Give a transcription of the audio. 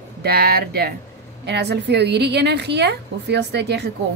Derde. En as hulle vir jou hierdie ene gee, hoeveelste het jy gekom?